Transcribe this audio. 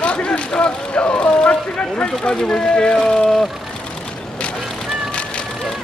오른쪽까지 보실게요.